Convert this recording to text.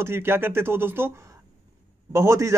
ही क्या करते थे वो दोस्तों, बहुत ही।